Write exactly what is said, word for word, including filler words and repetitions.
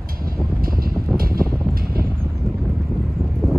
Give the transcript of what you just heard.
(no speech)